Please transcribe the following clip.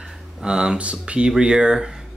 Superior.